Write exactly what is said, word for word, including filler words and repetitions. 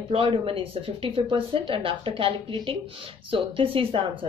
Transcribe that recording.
Employed women is fifty-five percent, and after calculating, so this is the answer.